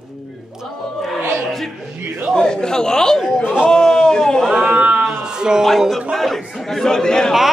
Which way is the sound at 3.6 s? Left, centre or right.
Left.